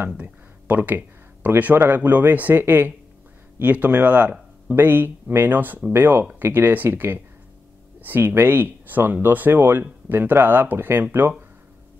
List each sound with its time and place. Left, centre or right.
0.2 s speech: right
3.6 s speech: right